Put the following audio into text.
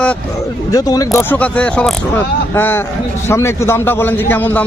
যেহেতু অনেক দর্শক আছে, সবার সামনে একটু দামটা বলেন যে কেমন দাম।